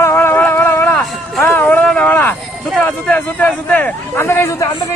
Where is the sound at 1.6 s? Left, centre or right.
Centre.